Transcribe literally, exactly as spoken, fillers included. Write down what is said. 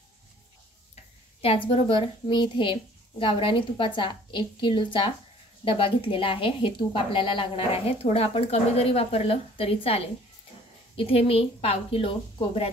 त्याचबरोबर मी इथे गावरानी तुपाचा एक किलोचा डबा घेतलेला आहे. हे तूप आपल्याला लागणार आहे. थोडं आपण कमी जरी वापरलं तरी चालेल. इथे मी पाव किलो खोबऱ्या.